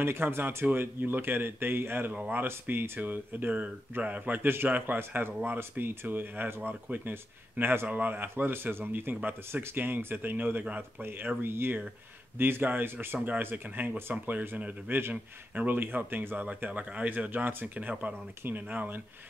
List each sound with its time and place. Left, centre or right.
0.0 s speech: right
16.4 s speech: right